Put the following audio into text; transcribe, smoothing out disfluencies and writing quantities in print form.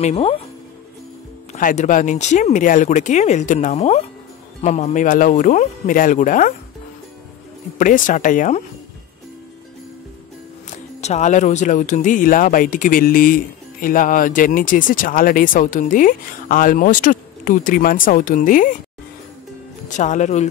మేము హైదరాబాద్ నుంచి మిర్యాలగూడకి వెళ్తున్నాము. మా మమ్మీ వాళ్ళ ఊరు మిర్యాలగూడ. ఇప్పుడే స్టార్ట్ అయ్యాం. చాలా రోజులు అవుతుంది ఇలా బయటికి వెళ్ళి ఇలా జర్నీ చేసి, చాలా డేస్ అవుతుంది. ఆల్మోస్ట్ 2-3 మంత్స్ అవుతుంది. చాలా రోజుల.